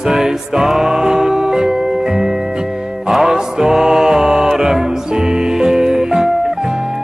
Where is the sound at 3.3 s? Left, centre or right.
Centre.